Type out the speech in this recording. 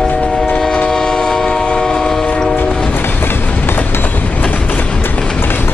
(no speech)